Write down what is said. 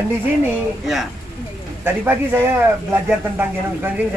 Di sini, Ya. Tadi pagi saya belajar tentang genome sequencing.